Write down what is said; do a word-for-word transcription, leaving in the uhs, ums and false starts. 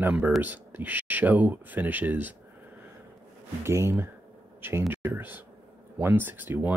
Numbers, the show finishes, Game Changers, one sixty-one.